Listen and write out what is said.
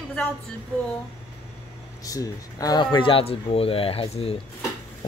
不是要直播？是啊，回家直播的还是？